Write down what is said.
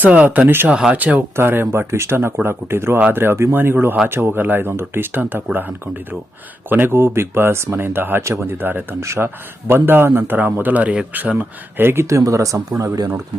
ತನಿಷಾ ಆಚೆ ಹೋಗ್ತಾರೆ ಎಂಬ ಟ್ವಿಸ್ಟ್ ಅನ್ನ ಕೂಡ ಕೊಟ್ಟಿದ್ರು. ಆದ್ರೆ ಅಭಿಮಾನಿಗಳು ಆಚೆ ಹೋಗಲ್ಲ, ಇದೊಂದು ಟ್ವಿಸ್ಟ್ ಅಂತ ಕೂಡ ಅನ್ಕೊಂಡಿದ್ರು. ಕೊನೆಗೂ ಬಿಗ್ ಬಾಸ್ ಮನೆಯಿಂದ ಆಚೆ ಬಂದಿದ್ದಾರೆ ತನಿಷಾ. ಬಂದ ನಂತರ ಮೊದಲ ರಿಯಾಕ್ಷನ್ ಹೇಗಿತ್ತು ಎಂಬುದರ ಸಂಪೂರ್ಣ ವಿಡಿಯೋ ನೋಡ್ಕೊಂಡು.